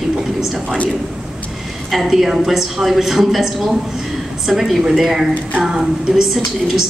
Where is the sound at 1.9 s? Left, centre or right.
Centre.